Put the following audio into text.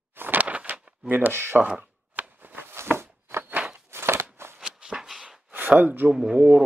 من الشهر. فالجمهور.